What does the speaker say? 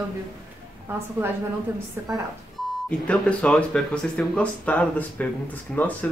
Na nossa faculdade ainda não temos separado. Então, pessoal, espero que vocês tenham gostado das perguntas que nós.